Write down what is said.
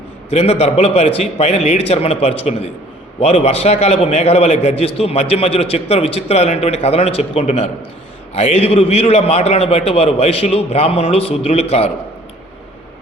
క్రింద దర్భలు పరిచి పైన లేడి చర్మను పరుచుకున్నది. వారు వర్షాకాలపు మేఘాల వలె గర్జిస్తూ మధ్య మధ్యలో చిత్ర విచిత్రాలైనటువంటి కథలను చెప్పుకుంటున్నారు. ఐదుగురు వీరుల మాటలను బట్టి వారు వైశ్యులు, బ్రాహ్మణులు, శూద్రులు కారు.